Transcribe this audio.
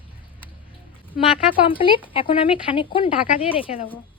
মাখা কমপ্লিট। এখন আমি খানিকক্ষণ ঢাকা দিয়ে রেখে দেবো।